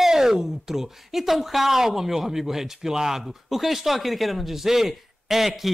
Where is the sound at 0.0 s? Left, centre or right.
Centre.